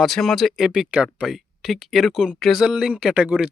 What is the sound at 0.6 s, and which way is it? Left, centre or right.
Speech, centre.